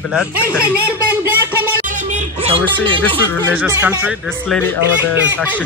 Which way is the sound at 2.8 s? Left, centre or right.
Centre.